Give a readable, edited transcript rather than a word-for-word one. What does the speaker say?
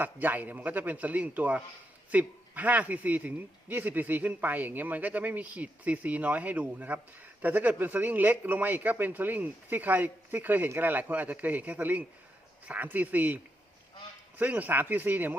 ตัดใหญ่เนี่ยมันก็จะเป็นสลิงตัว 15 ซีซีถึง 20 ซีซีขึ้นไปอย่างเงี้ยมันก็จะไม่มีขีดซีซีน้อยให้ดูนะครับ แต่ถ้าเกิดเป็นสลิงเล็กลงมาอีกก็เป็นสลิงที่ใครที่เคยเห็นกันหลายๆคนอาจจะเคยเห็นแค่สลิง3 ซีซี ซึ่ง3 ซีซีเนี่ยมัน